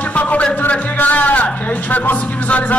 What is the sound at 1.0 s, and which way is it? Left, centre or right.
Speech, left.